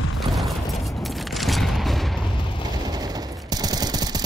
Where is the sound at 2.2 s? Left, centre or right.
Centre.